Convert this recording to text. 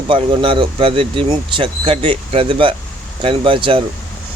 పాల్గొన్నారు. ప్రతి టీం చక్కటి ప్రతిభ కనబరిచారు.